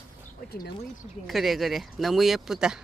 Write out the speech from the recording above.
꽃이 너무 이쁘게. 그래 그래. 너무 예쁘다.